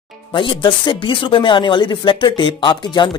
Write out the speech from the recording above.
भाई ये 10 से 20 रुपए में आने वाली रिफ्लेक्टर टेप आपकी जान।